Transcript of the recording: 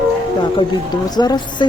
Так, обійду зараз все.